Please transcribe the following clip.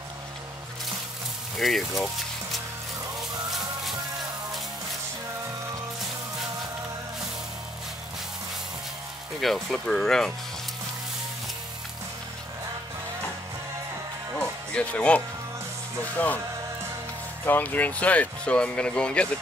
There you go. I think I'll flip her around. Oh, I guess I won't. No tongs. Tongs are inside, so I'm going to go and get the